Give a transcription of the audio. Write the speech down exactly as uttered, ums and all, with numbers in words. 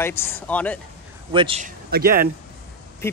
Stripes on it, which again, people